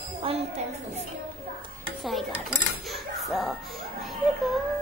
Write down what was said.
One pencil. So I got it. So here you go.